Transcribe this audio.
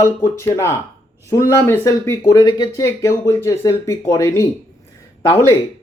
করছে না। শুনলাম এসএলপি করে রেখেছে, কেউ বলছে এসএলপি করেনি। তাহলে